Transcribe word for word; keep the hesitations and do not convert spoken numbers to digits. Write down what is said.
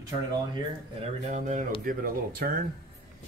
Turn it on here, and every now and then it'll give it a little turn.